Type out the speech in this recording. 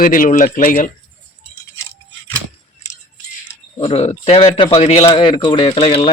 பகுதியில் உள்ள கிளைகள், ஒரு தேவையற்ற பகுதிகளாக இருக்கக்கூடிய கிளைகள்லாம்.